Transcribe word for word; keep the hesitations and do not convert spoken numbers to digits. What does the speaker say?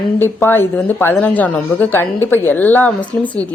கண்டிப்பாக இது வந்து பதினஞ்சாம் நோம்புக்கு கண்டிப்பாக எல்லா முஸ்லீம்ஸ் வீட்லேயும்.